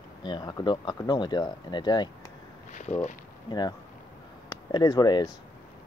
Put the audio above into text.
Yeah, I could normally do that in a day, but you know, it is what it is.